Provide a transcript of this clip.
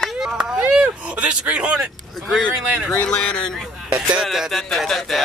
Oh, there's a Green Hornet. Green Lantern. Green Lantern.